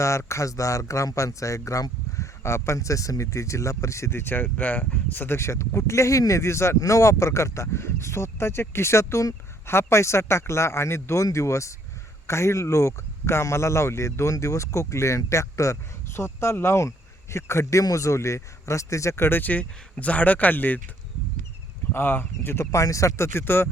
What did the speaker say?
खासदार, ग्रामपंचायत, पंचायत समिती, जिल्हा परिषदेच्या सदस्यात कुठल्याही निधीचा न वापर करता स्वतःच्या खिशातून हा पैसा टाकला आणि 2 दिवस काही लोक कामाला लावले. 2 दिवस कोकलेन ट्रॅक्टर स्वतः लावून हे खड्डे मुजवले, रस्त्याच्या कडेचे झाडं काढलेत, जिथं पाणी साठतं तिथं.